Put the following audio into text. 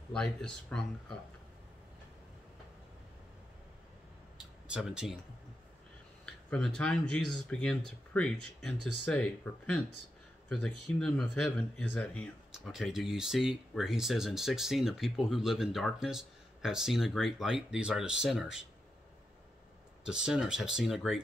Light is sprung up. 17. From the time Jesus began to preach and to say, "Repent, for the kingdom of heaven is at hand." Okay, do you see where he says in 16, the people who live in darkness have seen a great light? These are the sinners. The sinners have seen a great